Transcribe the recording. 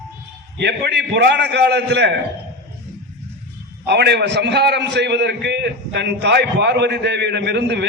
எப்படி புராண காலத்தில் அவனை சம்ஹாரம் செய்வதற்கு தன் தாய் பார்வதி தேவியிடமிருந்து.